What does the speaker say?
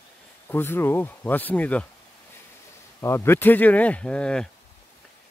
곳으로 왔습니다. 몇 해 전에